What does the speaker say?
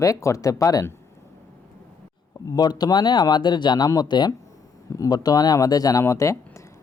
করতে পারেন। বর্তমানে আমাদের জানা মতে।